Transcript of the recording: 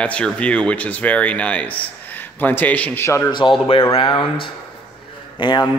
That's your view, which is very nice. Plantation shutters all the way around. And